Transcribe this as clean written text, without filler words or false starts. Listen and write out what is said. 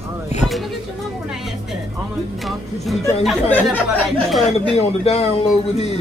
Why you look at your mama when I asked that? I don't know what you're talking. He trying to be on the down low with his.